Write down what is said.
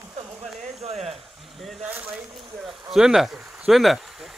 Suwenda, Suwenda.